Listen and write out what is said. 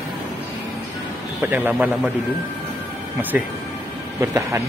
Tempat yang lama-lama dulu masih bertahan.